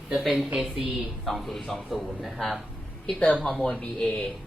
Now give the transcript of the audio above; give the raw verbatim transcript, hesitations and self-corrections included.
จะเป็น เค ซี สองศูนย์สองศูนย์ นะครับ ที่เติมฮอร์โมน บี เอ